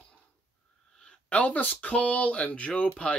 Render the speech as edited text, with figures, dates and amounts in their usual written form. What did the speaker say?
Elvis Cole and Joe.